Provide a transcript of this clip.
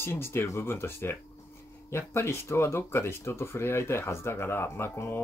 信じている部分として、やっぱり人はどっかで人と触れ合いたいはずだから、まあ、この